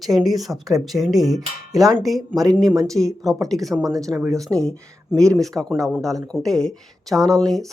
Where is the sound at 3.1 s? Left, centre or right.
Right.